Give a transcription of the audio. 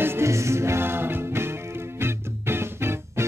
Is this love?